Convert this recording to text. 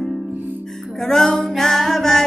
Coronavirus.